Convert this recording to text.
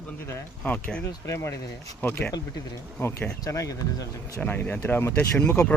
ಬಂದಿದೆ. ಇದು ಸ್ಪ್ರೇ ಮಾಡಿದ್ದೀರಿ. ಡ್ರಿಪ್ಪಲ್ಲಿ ಬಿಟ್ಟಿದ್ದೀರಿ. ಚೆನ್ನಾಗಿದೆ ರಿಸಲ್ಟ್. ಚೆನ್ನಾಗಿದೆ ಅಂತೀರಾ. ಮತ್ತು ಷಣ್ಮುಖ.